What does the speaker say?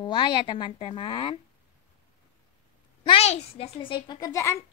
Ya teman-teman. Nice, sudah selesai pekerjaan.